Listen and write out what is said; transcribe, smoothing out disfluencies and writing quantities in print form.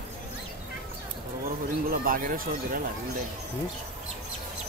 বড় বড় হরিণগুলো বাঘের সহ ধরে লাগে।